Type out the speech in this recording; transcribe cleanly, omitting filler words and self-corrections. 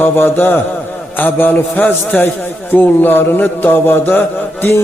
Havada, Əbəlfəz tək qollarını davada din.